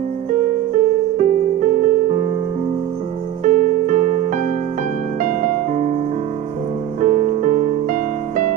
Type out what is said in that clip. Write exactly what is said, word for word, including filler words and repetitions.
(no speech)